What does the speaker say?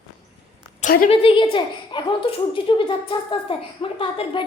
6টা বেজে গিয়েছে, এখন তো সূর্য ডুবে যাচ্ছে আস্তে আস্তে, আমাকে তাড়াতাড়ি।